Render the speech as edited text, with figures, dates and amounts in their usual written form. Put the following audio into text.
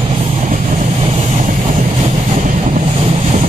(no speech)